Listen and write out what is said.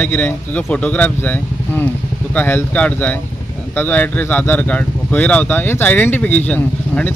कितें तुजो फोटोग्राफ जाय, तुका हेल्थ कार्ड जाय, ताजो एड्रेस, आधार कार्ड, खंय रावता, हेच आयडेंटिफिकेशन. आनी.